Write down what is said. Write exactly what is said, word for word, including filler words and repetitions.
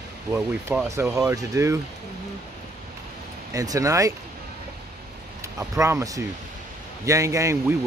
What we fought so hard to do. Mm-hmm. And tonight, I promise you, Yang Gang, we will.